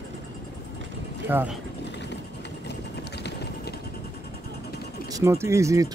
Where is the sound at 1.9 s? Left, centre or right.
Left.